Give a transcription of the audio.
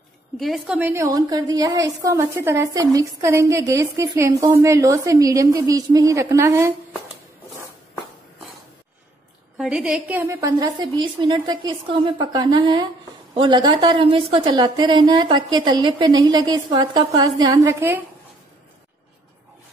Gas को मैंने on कर दिया है। इसको हम अच्छी तरह से मिक्स करेंगे। गैस की फ्लेम को हमें लो से मीडियम के बीच में ही रखना है। घड़ी देख के हमें 15 से 20 मिनट तक इसको हमें पकाना है और लगातार हमें इसको चलाते रहना है ताकि तले पे नहीं लगे। इस बात का खास ध्यान रखें।